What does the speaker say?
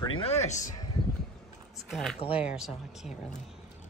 Pretty nice. It's got a glare, so I can't really.